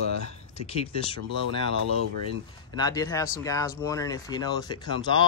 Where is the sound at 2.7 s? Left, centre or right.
Centre.